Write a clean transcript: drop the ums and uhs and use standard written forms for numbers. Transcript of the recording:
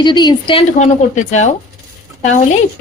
যদি ইনস্ট্যান্ট ঘন করতে চাও তাহলে।